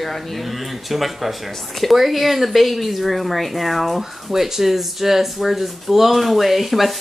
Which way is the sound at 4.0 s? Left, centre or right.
Centre.